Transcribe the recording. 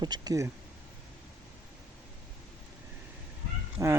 Пучки.